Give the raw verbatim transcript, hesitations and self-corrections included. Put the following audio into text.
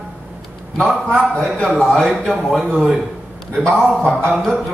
Nói pháp để cho lợi cho mọi người, để báo Phật ân đức cho.